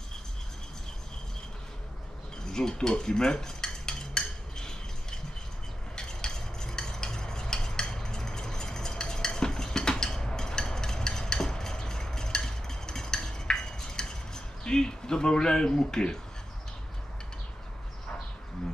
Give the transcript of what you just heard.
Жовток і мед. І додаємо муки.